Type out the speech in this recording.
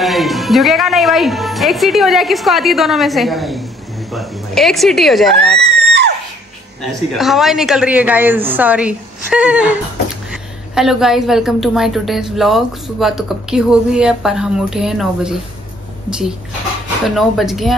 झुकेगा नहीं भाई। एक सीटी हो जाए, किसको आती है दोनों में से? एक सीटी हो जाए यार। हवा ही निकल रही है guys, sorry. Hello guys, welcome to my today's vlog. सुबह तो कब की हो गई है, पर हम उठे हैं 9 बजे जी, तो 9 बज गए हैं।